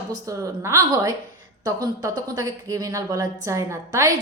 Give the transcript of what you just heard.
সাব্যস্ত না হয় ততক্ষণ তাকে ক্রিমিনাল বলা যায় না। তাই।